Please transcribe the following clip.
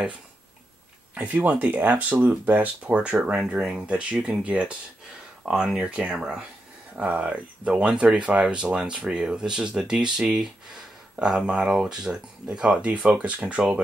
If you want the absolute best portrait rendering that you can get on your camera, the 135 is the lens for you. This is the DC model, which is they call it defocus control, but